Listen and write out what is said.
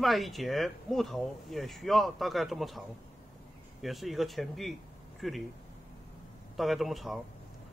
外一节木头也需要大概这么长，也是一个钱币距离，大概这么长。